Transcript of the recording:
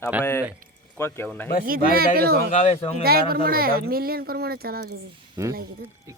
આપણે કોઈ કેવું નહીં. બસ 22 તારીખે સોંગ આવે, સોંગ કીધા એ પ્રમાણે મિલિયન પ્રમાણે ચલાવજો. પેલા કીધું.